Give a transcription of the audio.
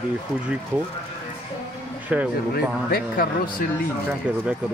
Di Fujiko. C'è un Lupin. Rebecca Rossellini. C'è anche Rebecca.